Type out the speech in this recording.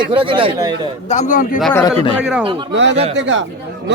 দাম যখন কি রাখারাখি নাই। 9000 টাকা।